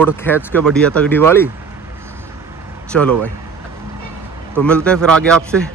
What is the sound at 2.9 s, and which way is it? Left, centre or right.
Speech, centre.